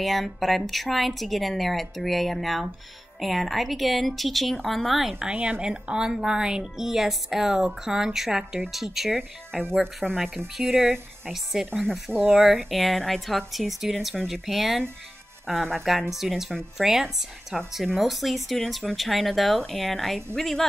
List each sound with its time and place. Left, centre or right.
0.0 s a woman's voice: centre
5.3 s a woman's voice: centre
10.6 s speech: centre
11.6 s speech: centre
12.1 s speech: right
12.6 s a woman's voice: centre